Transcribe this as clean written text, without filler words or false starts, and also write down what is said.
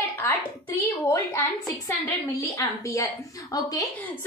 At 3 volt and 600 milliampere. Okay.